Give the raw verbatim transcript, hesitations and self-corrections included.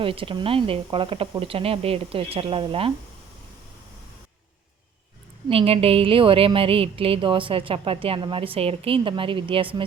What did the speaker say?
வச்சிட்டோம்னா இந்த கொழுக்கட்டை பிடிச்சோன்னே அப்படியே எடுத்து வச்சிடலாம். அதில் நீங்கள் டெய்லி ஒரே மாதிரி இட்லி, தோசை, சப்பாத்தி அந்த மாதிரி செய்கிறதுக்கு இந்த மாதிரி வித்தியாசமாக.